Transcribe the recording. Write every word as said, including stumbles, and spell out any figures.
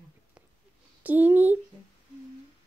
Kiinni.